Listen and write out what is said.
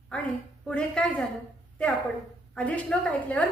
आणि पुढे काय झालं ते आपण आधी श्लोक ऐकल्यावर.